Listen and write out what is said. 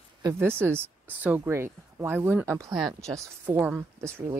If this is so great, why wouldn't a plant just form this